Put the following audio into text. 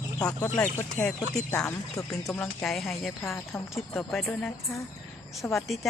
ฝากกดไลค์กดแชร์กดติดตามเพื่อเป็นกำลังใจให้ยายพาทำคลิปต่อไปด้วยนะคะ สวัสดีจ้า